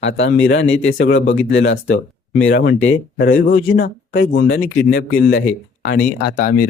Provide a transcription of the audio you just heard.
आता मीराने ते सगळं बघितलेलं असतं. मीरा म्हणते, रवी भाऊजींना काही गुंडांनी किडनॅप केलेलं आहे. आणि आता मीरा.